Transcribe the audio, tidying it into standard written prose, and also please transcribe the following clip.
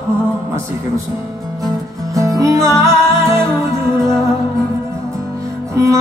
Ma sì che lo so. My voodoo love.